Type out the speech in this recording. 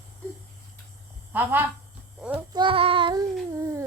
พอพอ